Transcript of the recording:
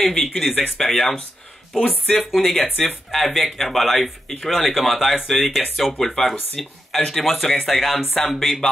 Vécu des expériences positives ou négatives avec Herbalife. Écrivez dans les commentaires si vous avez des questions, vous pouvez le faire aussi. Ajoutez-moi sur Instagram, SamB.